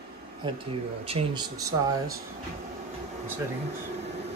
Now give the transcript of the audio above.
Had to change the size, the settings.